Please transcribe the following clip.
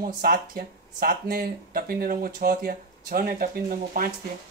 7 થયા, 7ને ટપીને રમો 6 થયા, 6ને ટપીને રમો 5 થયા.